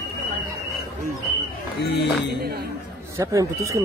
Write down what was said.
Ih, siapa yang putuskan?